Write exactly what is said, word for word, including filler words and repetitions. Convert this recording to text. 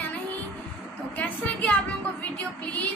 या नहीं। तो कैसे लगी आप लोगों को वीडियो प्लीज़।